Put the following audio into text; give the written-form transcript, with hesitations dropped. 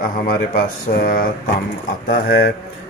हमारे पास काम आता है।